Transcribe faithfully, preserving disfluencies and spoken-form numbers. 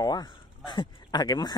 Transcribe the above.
À? À cái.